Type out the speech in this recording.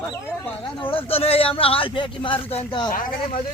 ભાગાને ઓળખતો નહીં, હમણાં હાલ ફેંકી મારું તને તો.